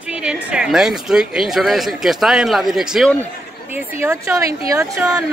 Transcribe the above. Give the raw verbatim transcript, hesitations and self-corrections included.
Street Insurance. Main Street Insurance, que está en la dirección dieciocho veintiocho.